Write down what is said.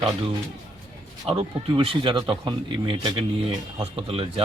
দাদু আরও প্রতিবেশী যারা তখন এই মেয়েটাকে নিয়ে হাসপাতালে যায়।